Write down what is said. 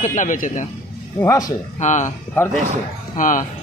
कितना बेचे थे? वहाँ से? हाँ। हरदी से? हाँ।